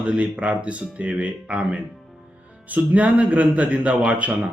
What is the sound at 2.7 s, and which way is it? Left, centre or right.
A man's voice, right.